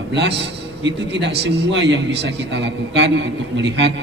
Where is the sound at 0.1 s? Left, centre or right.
Right.